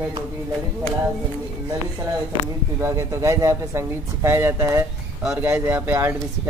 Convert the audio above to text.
जो कि ललित कला संगीत विभाग है। तो गाइस यहाँ पे संगीत सिखाया जाता है और गाइस यहाँ पे आर्ट भी सिखाया।